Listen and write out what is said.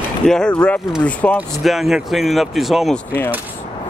Yeah, I heard Rapid Response is down here cleaning up these homeless camps.